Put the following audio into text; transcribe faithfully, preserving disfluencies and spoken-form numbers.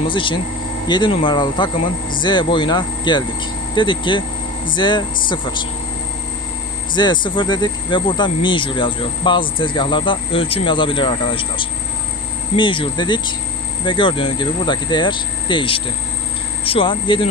İçin yedi numaralı takımın Z boyuna geldik. Dedik ki Z sıfır. Z sıfır dedik ve burada measure yazıyor. Bazı tezgahlarda ölçüm yazabilir arkadaşlar. Measure dedik ve gördüğünüz gibi buradaki değer değişti. Şu an yedi.